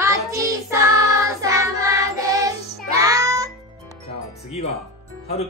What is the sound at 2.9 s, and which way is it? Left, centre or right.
Music, centre.